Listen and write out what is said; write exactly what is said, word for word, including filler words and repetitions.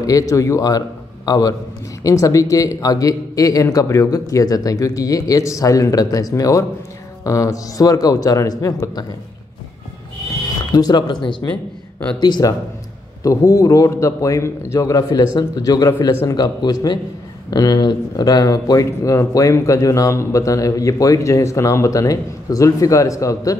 H O U R hour, इन सभी के आगे ए एन का प्रयोग किया जाता है क्योंकि ये एच साइलेंट रहता है इसमें और स्वर का उच्चारण इसमें होता है। दूसरा प्रश्न इसमें तीसरा, तो who wrote the poem Geography Lesson. तो ज्योग्राफी लेसन का आपको इसमें पोइट पोएम का जो नाम बताना है, ये पोइट जो है इसका नाम बताना है, तो जुल्फ़िकार इसका उत्तर।